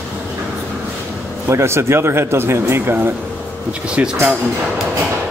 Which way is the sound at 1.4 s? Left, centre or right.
Right.